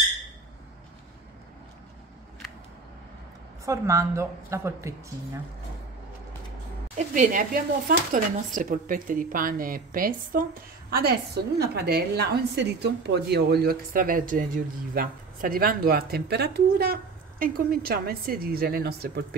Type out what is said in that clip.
Formando la polpettina. Ebbene, abbiamo fatto le nostre polpette di pane e pesto. Adesso in una padella ho inserito un po' di olio extravergine di oliva. Sta arrivando a temperatura e incominciamo a inserire le nostre polpette.